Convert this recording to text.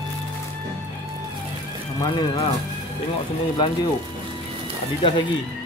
Mana ha? Tengok semuanya belanja tu. Adidas lagi.